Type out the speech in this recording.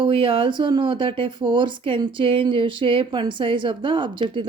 We also know that a force can change shape and size of the object.